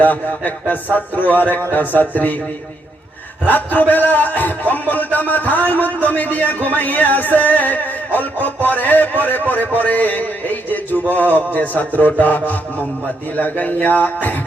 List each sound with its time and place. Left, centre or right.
0.0 s a man's voice: left
3.5 s a man's voice: left